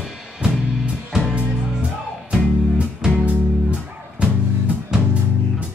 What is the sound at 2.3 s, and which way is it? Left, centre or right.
Music, right.